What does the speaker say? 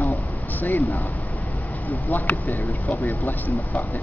Now, saying that, the Blackadder is probably a blessing in the fact that